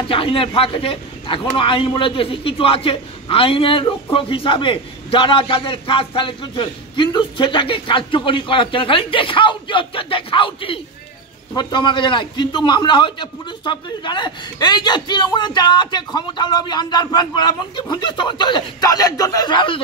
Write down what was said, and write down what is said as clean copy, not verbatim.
আইনের ফাঁকেতে এখনো আইন বলে দেশে কিছু আছে, আইনের রক্ষক হিসাবে যারা যাদের কাজ তাহলে কিছু, কিন্তু সেটাকে কার্যকরী করাচ্ছে না, খালি দেখাউটি হচ্ছে, দেখাউটি। আমার কাছে নাই, কিন্তু মামলা হয়েছে, পুলিশ সব কিছু জানে। এই যে তৃণমূলে যারা আছে ক্ষমতা লোভী, আন্ডার প্যান্ট পরা মন্ত্রী ফন্ত্রী সমস্ত, তাদের জন্য।